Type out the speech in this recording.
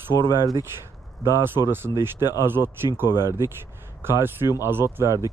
Fosfor verdik. Daha sonrasında işte azot çinko verdik. Kalsiyum azot verdik.